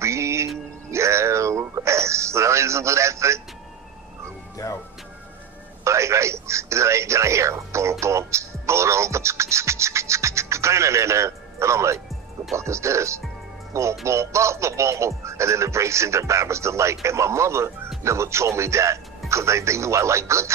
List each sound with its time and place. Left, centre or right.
0.0 s music: right
5.9 s speech: right